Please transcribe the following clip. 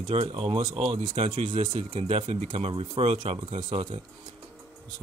Almost all of these countries listed, you can definitely become a referral travel consultant. So.